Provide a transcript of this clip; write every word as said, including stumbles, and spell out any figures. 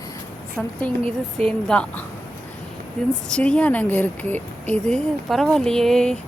Something இது same தான். இது வந்து சிரியான் அங்கே இருக்குது. இது பரவாயில்லையே.